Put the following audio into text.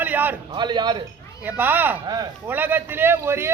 யாரு? ஆள் யாரு? ஏப்பா, உலகத்திலே ஒரே.